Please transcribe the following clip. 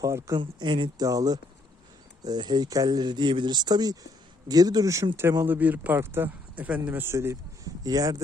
Parkın en iddialı heykelleri diyebiliriz. Tabii geri dönüşüm temalı bir parkta, efendime söyleyeyim, yerde.